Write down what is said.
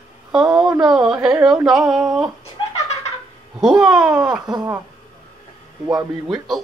Oh no, hell no. Whoa. Why me? Oh.